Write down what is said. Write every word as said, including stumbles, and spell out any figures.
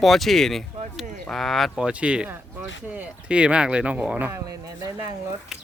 ปอร์เช่นี่ ปอร์เช่ ปาดปอร์เช่ ค่ะปอร์เช่ เท่มากเลยเนาะผอเนาะ มากเลยเนี่ยได้นั่งรถ